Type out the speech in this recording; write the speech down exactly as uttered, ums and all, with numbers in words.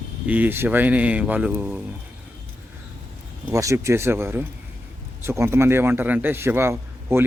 ఈ శివయ్యని వాళ్ళు వర్షిప్ చేసేవారు. సో కొంతమంది ఏమంటారంటే శివ హోలీ.